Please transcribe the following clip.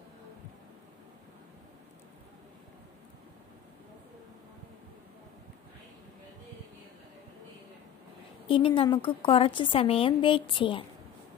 ഇനി നമുക്ക് കുറച്ച് സമയം വെയിറ്റ് ചെയ്യാം.